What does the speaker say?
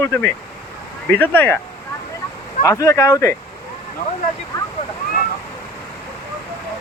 तुम्ही भिजत नाही का? असू दे, काय होते.